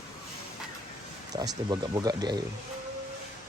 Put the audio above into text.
Taas di baga-baga di ay, oh.